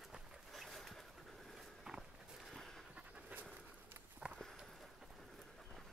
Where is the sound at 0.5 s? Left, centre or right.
Centre.